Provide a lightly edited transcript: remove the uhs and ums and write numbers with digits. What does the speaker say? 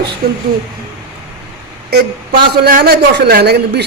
কিন্তু এই 5ও লেখা নাই, 10ও লেখা নাই, কিন্তু 20।